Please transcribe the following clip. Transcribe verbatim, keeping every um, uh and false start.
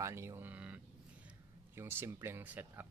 Paano yung yung simpleng setup.